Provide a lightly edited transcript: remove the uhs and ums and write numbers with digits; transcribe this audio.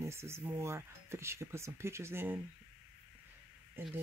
This is more, I figured she could put some pictures in. And then.